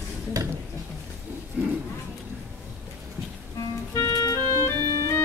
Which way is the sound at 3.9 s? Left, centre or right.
Left.